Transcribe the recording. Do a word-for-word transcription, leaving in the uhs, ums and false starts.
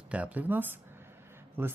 Теплий в нас.